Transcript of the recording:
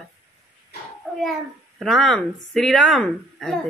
Ram. Ram, Shri Ram.